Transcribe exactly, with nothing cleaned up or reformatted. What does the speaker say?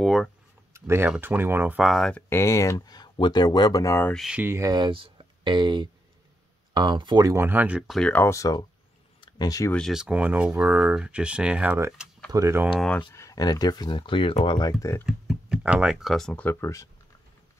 They have a twenty-one oh five, and with their webinar, she has a um, forty-one hundred clear also. And she was just going over, just saying how to put it on and the difference in clears. Oh, I like that. I like custom clippers.